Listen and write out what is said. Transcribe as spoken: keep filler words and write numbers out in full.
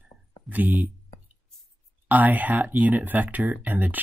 The I hat unit vector and the